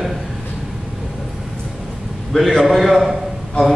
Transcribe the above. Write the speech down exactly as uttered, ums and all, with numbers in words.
Με λίγα λόγια,